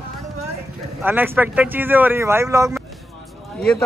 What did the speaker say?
Unexpected चीजें हो रही है भाई व्लॉग में। ये तो।